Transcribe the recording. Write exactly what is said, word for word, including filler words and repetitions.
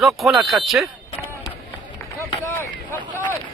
রক্ষণ আটকাচ্ছে।